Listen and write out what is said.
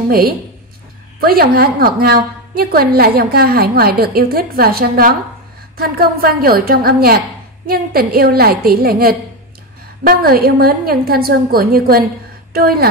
Mỹ. Với giọng hát ngọt ngào, Như Quỳnh là giọng ca hải ngoại được yêu thích và săn đón. Thành công vang dội trong âm nhạc, nhưng tình yêu lại tỷ lệ nghịch. Bao người yêu mến nhưng thanh xuân của Như Quỳnh trôi lặng.